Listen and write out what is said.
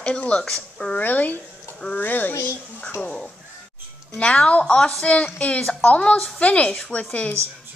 It looks really, really cool. Now Austin is almost finished with his